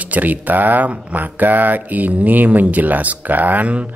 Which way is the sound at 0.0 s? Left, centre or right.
Right.